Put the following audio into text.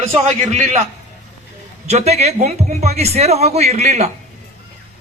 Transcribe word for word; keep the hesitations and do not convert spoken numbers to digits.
ಬಳಸೋ ಹಾಗಿರ್ಲಿಲ್ಲ. ಜೊತೆಗೆ ಗುಂಪು ಗುಂಪಾಗಿ ಸೇರೋ ಹಾಗೂ ಇರಲಿಲ್ಲ.